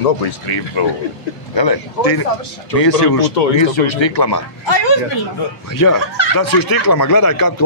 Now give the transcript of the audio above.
Nogu iskrivit prvo. Ele, ti nisi u štiklama. Aj, ozbiljno? Ja, da si u štiklama, gledaj kako.